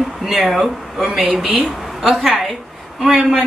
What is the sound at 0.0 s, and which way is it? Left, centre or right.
A woman's voice, centre.